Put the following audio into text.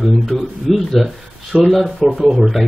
Going to use the solar photovoltaic.